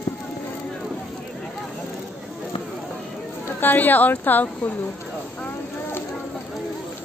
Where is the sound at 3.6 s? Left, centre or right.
Left.